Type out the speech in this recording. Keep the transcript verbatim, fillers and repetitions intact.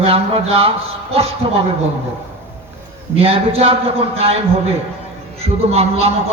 আমরা যা স্পষ্টভাবে বলবো, ন্যায় বিচার যখন কায়েম হবে, শুধু মামলা।